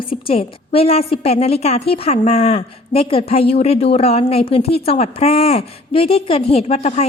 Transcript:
2567 เวลา 18 นาฬิกาที่ผ่านมา ได้เกิดพายุฤดูร้อนในพื้นที่จังหวัดแพร่ โดยได้เกิดเหตุวัตภัย